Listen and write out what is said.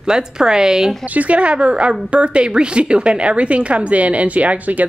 Let's pray. Okay. She's going to have a birthday redo when everything comes in and she actually gets